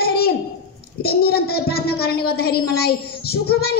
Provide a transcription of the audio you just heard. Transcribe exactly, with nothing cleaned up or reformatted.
त्यो निरन्तर प्रार्थना कारणले गर्दाखेरि मलाई सुख पनि।